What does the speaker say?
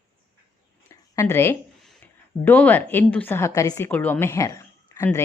ಅಂದರೆ ಡೋವರ್ ಎಂದು ಸಹ ಕರೆಸಿಕೊಳ್ಳುವ ಮೆಹರ್ ಅಂದರೆ.